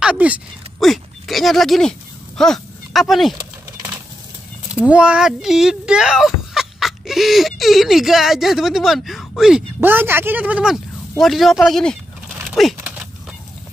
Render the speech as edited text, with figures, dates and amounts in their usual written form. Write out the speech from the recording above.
Habis. Wih, kayaknya ada lagi nih. Hah, apa nih? Wadidaw. Ini gajah teman-teman. Wih, banyak kayaknya teman-teman. Wadidaw, apa lagi nih? Wih.